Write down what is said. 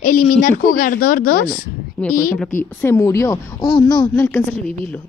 Eliminar jugador 2. Bueno, mira, por ejemplo aquí, se murió. Oh, no, no alcanza a revivirlo.